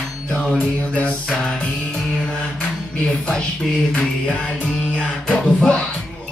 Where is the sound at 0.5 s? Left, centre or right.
Centre.